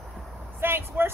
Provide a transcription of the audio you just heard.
Saints, we're